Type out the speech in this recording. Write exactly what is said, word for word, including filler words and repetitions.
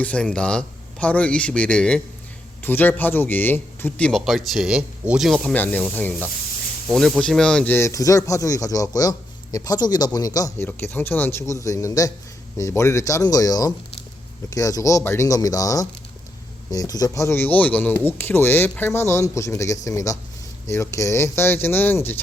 입니다. 팔월 이십일일 두절 파조기, 두띠 먹갈치, 오징어 판매 안내 영상입니다. 오늘 보시면 이제 두절 파조기 가져왔고요. 예, 파조기다 보니까 이렇게 상처난 친구들도 있는데 이제 머리를 자른 거예요. 이렇게 해가지고 말린 겁니다. 예, 두절 파조기고 이거는 오 킬로그램에 팔만 원 보시면 되겠습니다. 예, 이렇게 사이즈는 이제